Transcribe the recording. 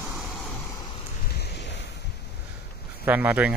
Grandma doing